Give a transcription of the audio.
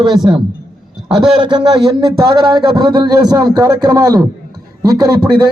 వేశాం. అదే రకంగా ఎన్ని తాగడానికి అభివృద్ధులు చేశాం కార్యక్రమాలు. ఇక్కడ ఇప్పుడు ఇదే.